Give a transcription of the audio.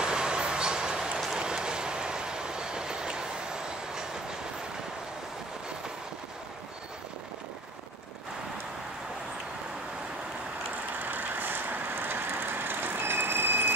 (no speech)